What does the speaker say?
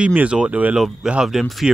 Females out there weh love, weh have dem favorite.